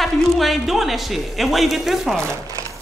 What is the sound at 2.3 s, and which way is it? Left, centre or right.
Speech, right.